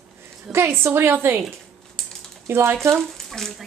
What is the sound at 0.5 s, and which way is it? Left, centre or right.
Speech, right.